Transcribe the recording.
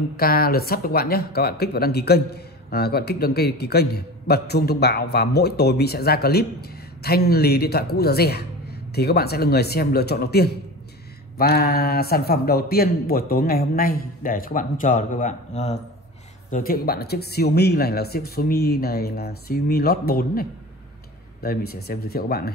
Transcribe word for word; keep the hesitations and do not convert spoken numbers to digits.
K lượt sub các bạn nhé. Các bạn kích vào đăng ký kênh, à, các bạn kích đăng ký kênh này, bật chuông thông báo và mỗi tối mình sẽ ra clip thanh lý điện thoại cũ giá rẻ thì các bạn sẽ là người xem lựa chọn đầu tiên. Và sản phẩm đầu tiên buổi tối ngày hôm nay để cho các bạn không chờ được các bạn, à, giới thiệu các bạn là chiếc Xiaomi này, là chiếc Xiaomi này là Xiaomi Note bốn này. Đây mình sẽ xem giới thiệu các bạn này.